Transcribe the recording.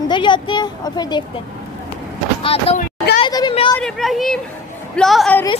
अंदर जाते हैं और फिर देखते हैं। आता हूँ। गाइस अभी मैं और इब्राहिम।